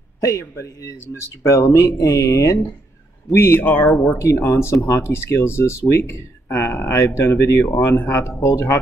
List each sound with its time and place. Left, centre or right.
0.2 s speech: left
3.3 s speech: left
4.1 s speech: left